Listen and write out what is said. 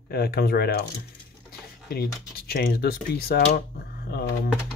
It comes right out. You need to change this piece out.